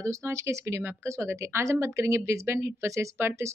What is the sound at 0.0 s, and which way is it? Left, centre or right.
Speech, right.